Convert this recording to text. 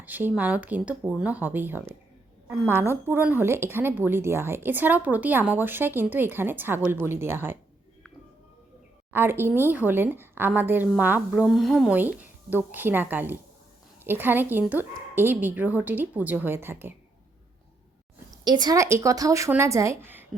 সেই মানত কিন্তু পূর্ণ হবেই হবে। আর মানত পূরণ হলে এখানে বলি দেওয়া হয়। এছাড়াও প্রতি অমাবস্যায় কিন্তু এখানে ছাগল বলি দেওয়া হয়। আর ইনিই হলেন আমাদের মা ব্রহ্মময়ী দক্ষিণাকালী। এখানে কিন্তু এই বিগ্রহটিরই পুজো হয়ে থাকে। এছাড়া একথাও শোনা যায়।